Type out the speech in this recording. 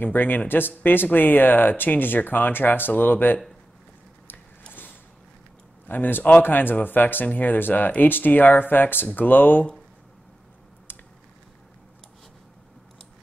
Can bring in, it just basically changes your contrast a little bit. I mean, there's all kinds of effects in here. There's HDR effects, glow.